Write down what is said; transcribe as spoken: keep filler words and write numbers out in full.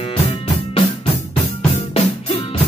(no speech)